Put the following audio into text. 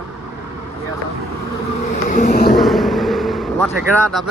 এয়া চাওক। আমাৰ থেকেৰা।